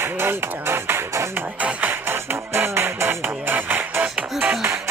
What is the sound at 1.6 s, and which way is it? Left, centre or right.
Music, right.